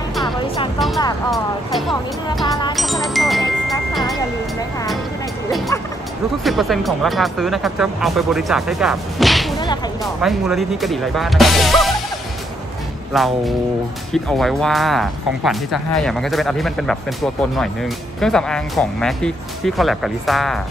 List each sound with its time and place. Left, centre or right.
1.3 s speech: centre
2.4 s speech: centre
2.7 s music: centre
4.2 s speech: centre
6.4 s speech: centre
13.1 s speech: centre